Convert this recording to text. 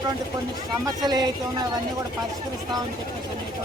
కొన్ని సమస్యలు ఏవైతే ఉన్నాయో అవన్నీ కూడా పరిష్కరిస్తామని చెప్పేసి.